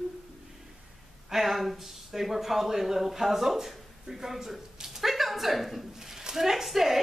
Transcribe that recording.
And they were probably a little puzzled. Free concert. Free concert! The next day,